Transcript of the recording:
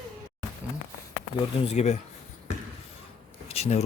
Gördüğünüz gibi içine.